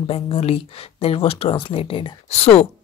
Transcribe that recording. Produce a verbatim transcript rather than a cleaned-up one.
Bengali, then it was translated. So.